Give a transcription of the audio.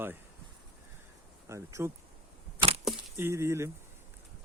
Hani çok iyi değilim.